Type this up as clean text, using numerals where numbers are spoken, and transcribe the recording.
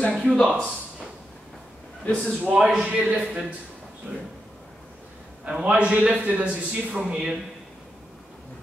And Q dots. This is YJ lifted, sorry. And YJ lifted, as you see from here,